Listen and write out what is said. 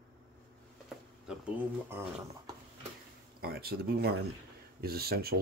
The boom arm. All right, so the boom arm is essential.